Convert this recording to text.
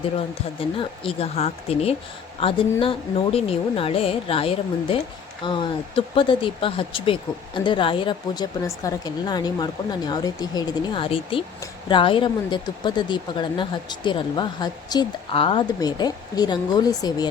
ಇರುವಂಥದ್ದನ್ನು ಈಗ ಹಾಕ್ತೀನಿ. ಅದನ್ನು ನೋಡಿ ನೀವು ನಾಳೆ ರಾಯರ ಮುಂದೆ ತುಪ್ಪದ ದೀಪ ಹಚ್ಚಬೇಕು. ಅಂದರೆ ರಾಯರ ಪೂಜೆ ಪುನಸ್ಕಾರಕ್ಕೆಲ್ಲ ಅಣಿ ಮಾಡ್ಕೊಂಡು ನಾನು ಯಾವ ರೀತಿ ಹೇಳಿದ್ದೀನಿ ಆ ರೀತಿ ರಾಯರ ಮುಂದೆ ತುಪ್ಪದ ದೀಪಗಳನ್ನು ಹಚ್ತಿರಲ್ವ, ಹಚ್ಚಿದ ಆದಮೇಲೆ ಈ ರಂಗೋಲಿ ಸೇವೆಯನ್ನು.